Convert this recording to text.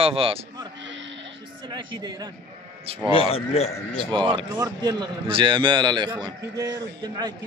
السلعة كي دايرة. تبارك مليح مليح. تبارك. الورد ديال الغلم. الجمال الاخوان. كي داير والدمعه كي.